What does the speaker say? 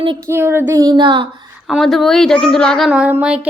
কি হলো দেখি না, আমাদের ওইটা কিন্তু লাগানো হয়।